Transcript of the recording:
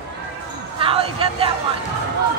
Holly, get that one.